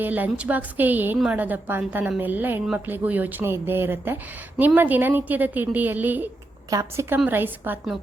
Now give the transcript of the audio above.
Lunch ಬಾಕ್ಸ್ಗೆ ಏನು ಮಾಡೋದಪ್ಪ ಅಂತ ನಮ್ಮೆಲ್ಲ ಹೆಣ್ಮಕ್ಳಿಗೂ ಯೋಚನೆ ಇದ್ದೇ ಇರುತ್ತೆ. ನಿಮ್ಮ ದಿನನಿತ್ಯದ ತಿಂಡಿಯಲ್ಲಿ ಕ್ಯಾಪ್ಸಿಕಮ್ ರೈಸ್ ಬಾತ್ನು.